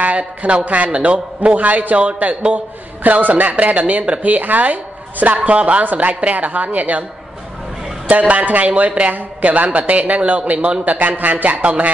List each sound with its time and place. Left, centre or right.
0.0 s a man's voice: right
8.1 s a man's voice: right
11.6 s a man's voice: right